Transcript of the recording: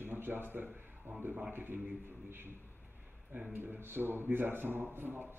not just on the marketing information. And so these are some